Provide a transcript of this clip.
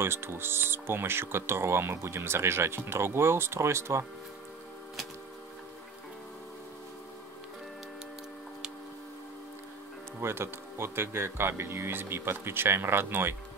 Устройству, с помощью которого мы будем заряжать другое устройство. В этот OTG кабель USB подключаем родной.